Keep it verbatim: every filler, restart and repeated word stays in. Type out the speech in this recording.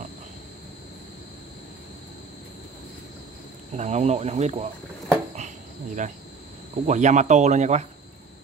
Thằng ông nội nó không biết của gì đây, cũng của Yamato luôn nha các bác.